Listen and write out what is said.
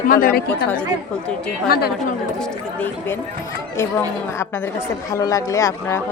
কোথাও যদি ভুল ত্রুটি হয় ক্ষমা সুন্দর দৃষ্টিতে দেখবেন এবং আপনাদের কাছে ভালো লাগলে আপনারা।